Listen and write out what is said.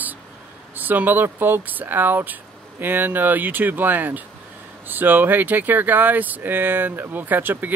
some other folks out in YouTube land. So hey, take care guys, and we'll catch up again.